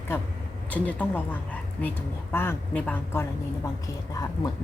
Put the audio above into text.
กับฉันจะต้องระวังแหละในตรงเนี้ยบ้างในบางกรณีในบางเคสนะคะเหมือน